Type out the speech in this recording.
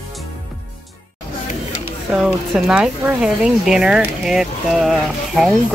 So tonight we're having dinner at the Home.